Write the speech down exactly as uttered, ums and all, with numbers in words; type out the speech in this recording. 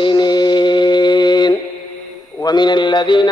المحسنين. ومن الذين.